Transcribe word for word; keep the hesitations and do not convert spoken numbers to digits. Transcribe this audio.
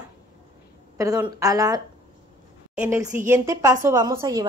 Perdón, a la, en el siguiente paso vamos a llevar